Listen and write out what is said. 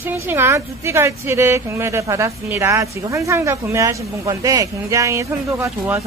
싱싱한 두티갈치를 경매를 받았습니다. 지금 한 상자 구매하신 분 건데 굉장히 선도가 좋아서.